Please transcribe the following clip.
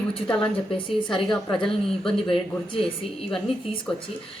ఉచితాలని చెప్పేసి సరిగా ప్రజల్ని ఇబ్బంది గురి చేసి ఇవన్నీ తీసుకొచ్చి.